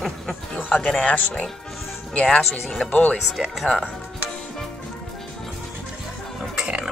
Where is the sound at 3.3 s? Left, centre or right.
Centre.